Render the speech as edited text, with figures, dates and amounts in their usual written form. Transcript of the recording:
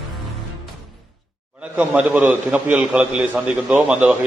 வணக்கம். மற்றொரு தினப்புயல் களத்திலே சந்திக்கின்றோம். அந்த வகையில்.